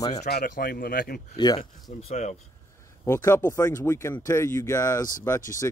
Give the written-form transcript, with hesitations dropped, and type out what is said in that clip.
Try to claim the name themselves. Well, a couple things we can tell you guys about your